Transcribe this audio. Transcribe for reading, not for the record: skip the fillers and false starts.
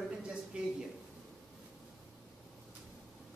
Written just K here.